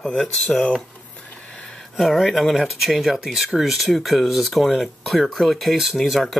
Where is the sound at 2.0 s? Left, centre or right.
Centre.